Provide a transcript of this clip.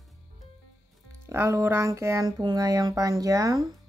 Lalu rangkaian bunga yang panjang.